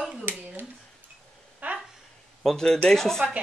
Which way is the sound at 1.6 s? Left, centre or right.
Right.